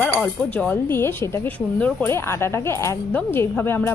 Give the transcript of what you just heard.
অল্প জল দিয়ে সেটাকে সুন্দর করে আটাটাকে একদম যেভাবে আমরা